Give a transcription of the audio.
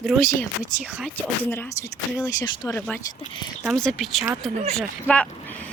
Друзі, в цій хаті один раз відкрилися штори, бачите? Там запечатано вже.